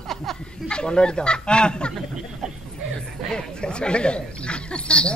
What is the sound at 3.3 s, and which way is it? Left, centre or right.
A man's voice, left.